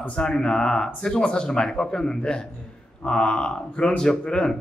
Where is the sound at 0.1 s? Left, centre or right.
Centre.